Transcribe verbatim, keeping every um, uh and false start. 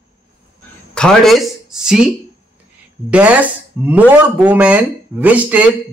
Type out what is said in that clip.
Third is C, dash more women visited.